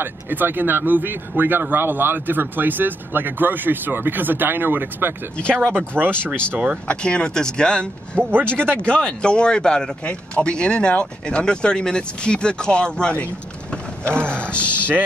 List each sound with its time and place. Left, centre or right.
0.0 s speech: right
5.4 s speech: centre
8.2 s speech: right
8.5 s speech: left
14.4 s speech: left